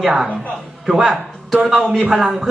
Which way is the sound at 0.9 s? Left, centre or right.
Centre.